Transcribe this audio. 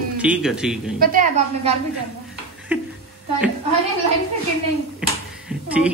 ठीक है, ठीक है। पता है अब आपने घर भी जाना। अरे लाइन से नहीं। ठीक।